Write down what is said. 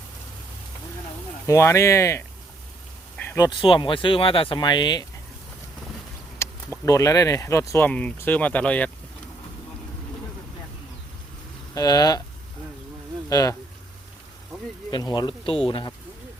หัวนี่ รถส้วมคอยซื้อมาแต่สมัย บักโดดแล้วได้นี่รถส้วมซื้อมาแต่101เออ เออ เป็นหัวรถตู้นะครับ